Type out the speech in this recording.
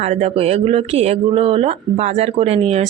আর দেখো এগুলো কি, এগুলো হলো বাজার করে নিয়ে।